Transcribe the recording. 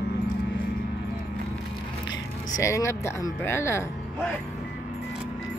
Setting up the umbrella.